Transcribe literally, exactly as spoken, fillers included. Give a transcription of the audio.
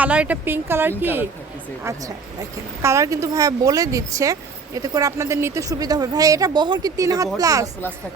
Colour এটা pink colour কি? আচ্ছা দেখেন কালার কিন্তু ভাইয়া বলে দিচ্ছে, এতে করে আপনাদের নিতে সুবিধা হবে। ভাই এটা বহর কি তিন হাত প্লাস?